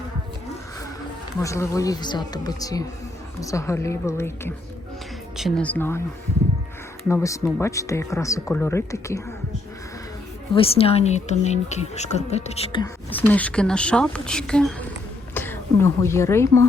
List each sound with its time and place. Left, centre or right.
1.4 s speech: centre
7.1 s speech: centre
10.5 s a woman's voice: centre
13.1 s a woman's voice: centre